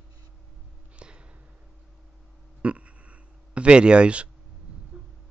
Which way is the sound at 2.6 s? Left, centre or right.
Right.